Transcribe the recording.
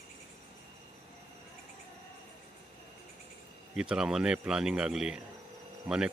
ಈ ಥರ ಮನೆ ಪ್ಲಾನಿಂಗ್ ಆಗಲಿ, ಮನೆ.